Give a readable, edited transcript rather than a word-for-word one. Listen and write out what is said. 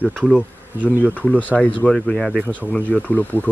यो ठुलो जुन यो ठुलो साइज गरेको यहाँ देख्न सक्नुहुन्छ, यो ठुलो पुठो।